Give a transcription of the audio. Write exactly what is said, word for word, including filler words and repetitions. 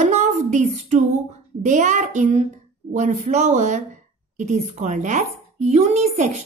One of these two, they are in one flower. It is called as unisexual.